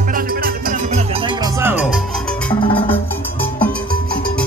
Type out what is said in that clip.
Espérate, espérate, espérate, espérate, anda engrasado.